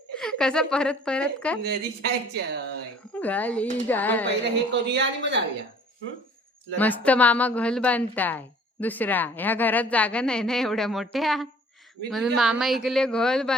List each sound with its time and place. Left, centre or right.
0.2 s a woman's voice: centre
1.6 s a woman's voice: right
3.2 s a woman's voice: centre
4.3 s a woman's voice: right
6.7 s a woman's voice: centre